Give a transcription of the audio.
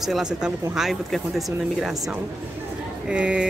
Sei lá se ele tava com raiva do que aconteceu na imigração.